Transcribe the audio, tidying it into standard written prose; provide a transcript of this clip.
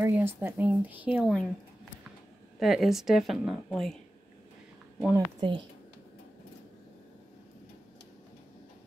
Areas that need healing. That is definitely one of the